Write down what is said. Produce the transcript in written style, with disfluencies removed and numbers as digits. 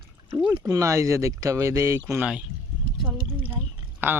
ওই কোনায় যে দেখতে হবে, এই কোনায়। চলো দিন যাই।